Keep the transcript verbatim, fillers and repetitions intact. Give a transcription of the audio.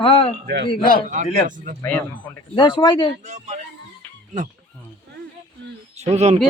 হ্যাঁ, দে সবাই দে। সুজন।